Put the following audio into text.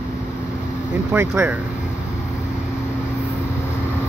In Pointe-Claire.